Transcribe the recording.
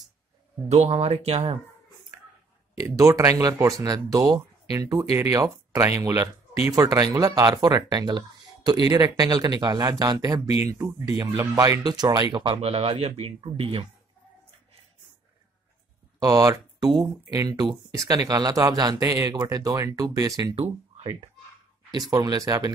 दो हमारे क्या है, दो ट्रायंगुलर पोर्शन है, 2 into area of triangular, T for triangular, R for rectangle. तो एरिया रेक्टेंगल का निकालना है, आप जानते हैं B into D M, लंबाई इंटू चौड़ाई का फार्मूला लगा दिया B into D M. और 2 इंटू इसका निकालना तो आप जानते हैं 1/2 into base into height, इस फॉर्मूले से आप।